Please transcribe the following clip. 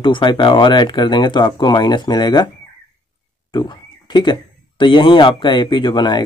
25 और ऐड कर देंगे तो आपको माइनस मिलेगा 2, ठीक है। तो यही आपका एपी जो बनाएगा।